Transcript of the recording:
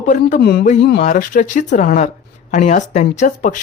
तोपर्यंत मुंबई ही महाराष्ट्राचीच राहणार आणि आज त्यांच्याच पक्ष.